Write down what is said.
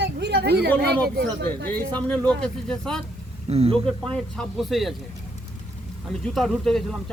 আমি বললাম অফিসারদের যে এই সামনে লোক এসেছে স্যার, লোকের পায়ের ছাপ বসেই আছে। আমি জুতা ঢুকতে গেছিলাম।